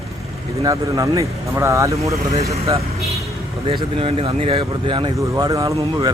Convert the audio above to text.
ഇതിനകത്തൊരു നന്ദി നമ്മുടെ ആലുമൂട് പ്രദേശത്തിന് വേണ്ടി നന്ദി രേഖപ്പെടുത്തുകയാണ്. ഇത് ഒരുപാട് നാൾ മുമ്പ്.